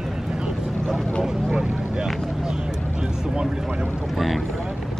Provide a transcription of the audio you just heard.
Dang.